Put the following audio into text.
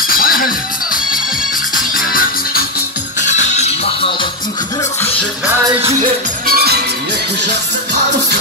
Махаббаттың күні күші бәйгеде, екі жастың.